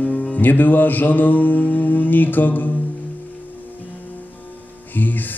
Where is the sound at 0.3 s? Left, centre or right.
Left.